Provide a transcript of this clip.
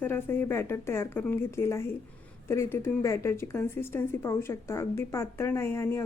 असं हे बॅटर तयार करून घेतलेलं आहे. तर इथे तुम्ही बॅटरची कन्सिस्टन्सी पाहू शकता, अगदी पातळ नाही आणि.